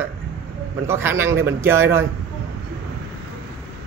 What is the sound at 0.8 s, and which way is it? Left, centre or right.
Speech, centre.